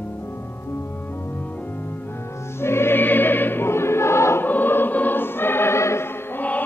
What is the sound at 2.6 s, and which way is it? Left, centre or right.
Music, left.